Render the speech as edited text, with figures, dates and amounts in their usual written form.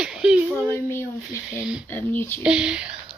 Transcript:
Follow me on flipping YouTube.